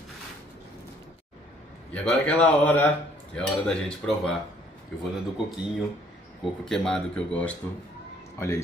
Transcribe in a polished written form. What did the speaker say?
E agora aquela hora, que é a hora da gente provar. Eu vou na do coquinho, coco queimado que eu gosto. Olha isso.